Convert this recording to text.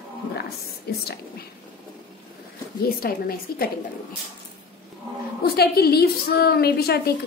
Grass इस type में, ये इस टाइप में मैं इसकी कटिंग करूंगी। उस टाइप की लीव्स में भी शायद एक।